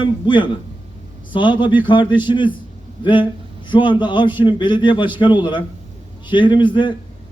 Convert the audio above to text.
Bu yana sahada bir kardeşiniz ve şu anda Afşin'in belediye başkanı olarak şehrimizde.